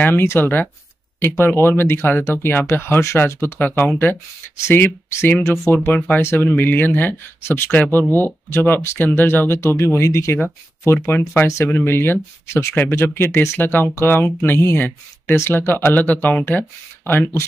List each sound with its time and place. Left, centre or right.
0.0 s speech: left
3.4 s speech: left
10.9 s speech: left